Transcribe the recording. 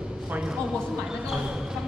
哦，我是买那个。